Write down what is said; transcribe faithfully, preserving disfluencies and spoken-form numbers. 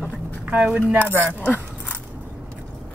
I would never.